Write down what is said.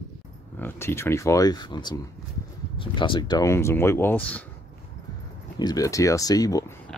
T25 on some classic domes and white walls. Needs a bit of TLC, but